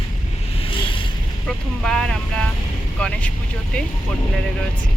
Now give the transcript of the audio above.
প্রথমবার আমরা গণেশ পুজোতে পোর্ট ব্লেয়ারে রয়েছি।